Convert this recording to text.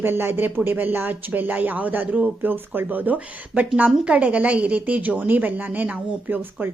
ಬೆಲ್ಲ ಇದ್ದರೆ ಪುಡಿ ಬೆಲ್ಲ, ಅಚ್ಚು ಬೆಲ್ಲ ಯಾವುದಾದ್ರೂ ಉಪಯೋಗಿಸ್ಕೊಳ್ಬೋದು. ಬಟ್ ನಮ್ಮ ಕಡೆಗೆಲ್ಲ ಈ ರೀತಿ ಜೋನಿ ಬೆಲ್ಲನೇ ನಾವು ಉಪಯೋಗಿಸ್ಕೊಳ್ತೀವಿ.